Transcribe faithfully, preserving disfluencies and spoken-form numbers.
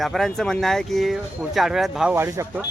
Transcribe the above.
व्यापाऱ्यांचं म्हणणं आहे की पुढच्या आठवड्यात भाव वाढू शकतो.